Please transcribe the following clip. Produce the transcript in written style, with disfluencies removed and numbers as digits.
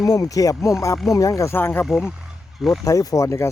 มุมแคบมุมอับมุมหยังก็สร้างครับผม รถไถฟอร์ดนี่ก็